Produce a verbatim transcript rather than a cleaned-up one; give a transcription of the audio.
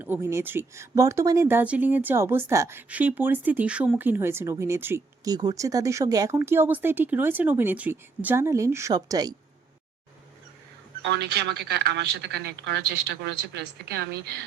অভিনেত্রী। বর্তমানে দার্জিলিংয়ের যে অবস্থা, সেই পরিস্থিতির সম্মুখীন হয়েছেন অভিনেত্রী। কি ঘটছে তাদের সঙ্গে, এখন কি অবস্থায় ঠিক রয়েছেন অভিনেত্রী, জানালেন সবটাই। অনেকে আমাকে আমার সাথে কানেক্ট করার চেষ্টা করেছে প্রেস থেকে। আমি।